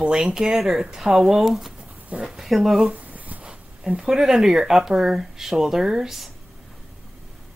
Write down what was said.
Blanket or a towel or a pillow and put it under your upper shoulders.